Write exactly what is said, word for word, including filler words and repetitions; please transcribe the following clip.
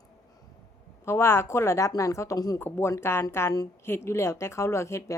เพราะว่าคนระดับนั้นเขาต้องรู้กระบวนการการเฮ็ดอยู่แล้ว แต่เขาเลือกเฮ็ดแบบ